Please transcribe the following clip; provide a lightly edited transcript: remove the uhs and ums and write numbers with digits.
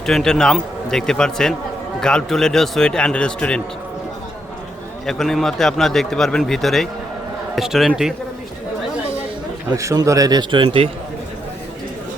রেস্টুরেন্টের নাম দেখতে পাচ্ছেন Gulf Toledo sweet and restaurant. এখন এই মুহূর্তে আপনারা দেখতে পারবেন ভিতরে রেস্টুরেন্টটি অনেক সুন্দর। এই রেস্টুরেন্টটি।